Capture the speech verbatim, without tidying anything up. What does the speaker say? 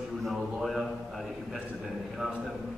You would know a lawyer, uh, you can pester them, you can ask them.